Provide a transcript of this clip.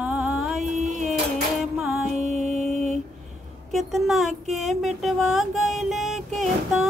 ए माई। केतना के बेटवा गईले के।